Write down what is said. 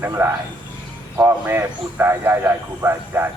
ทั้งหลาย พ่อแม่ปู่ตายายยายครูบาอาจารย์